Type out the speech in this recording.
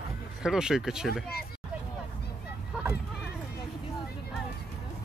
Хорошие качели.